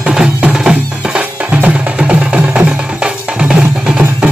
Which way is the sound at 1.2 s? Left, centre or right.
Right.